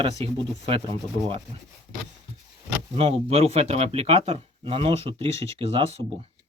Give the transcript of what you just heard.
Зараз їх буду фетром добивати. Знову беру фетровий аплікатор, наношу трішечки засобу.